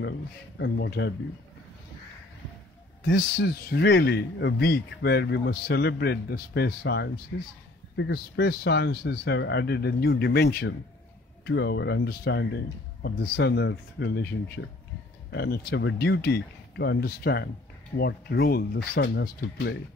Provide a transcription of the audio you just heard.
And what have you. This is really a week where we must celebrate the space sciences, because space sciences have added a new dimension to our understanding of the Sun-Earth relationship. And it's our duty to understand what role the sun has to play.